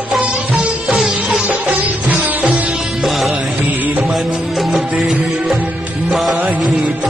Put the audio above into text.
माही मंदिर माही।